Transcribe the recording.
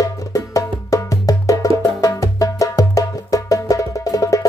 (no speech)